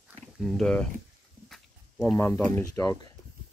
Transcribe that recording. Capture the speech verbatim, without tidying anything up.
And uh, one man on his dog.